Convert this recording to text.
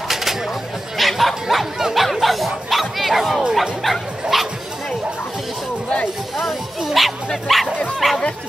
Nee, ik ging zo bij. Oh, ik voel me nog even extra weg te